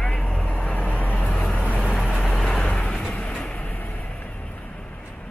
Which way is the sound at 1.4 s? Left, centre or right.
Left.